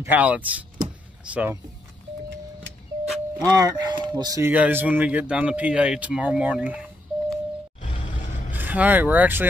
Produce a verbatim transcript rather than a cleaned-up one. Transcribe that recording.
Pallets. So, all right, we'll see you guys when we get down to P A tomorrow morning. All right, we're actually